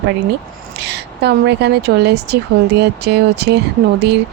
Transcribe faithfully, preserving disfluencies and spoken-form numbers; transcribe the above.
পারিনি। তো আমরা এখানে চলে এসেছি হলদিয়ার যে হচ্ছে নদীর।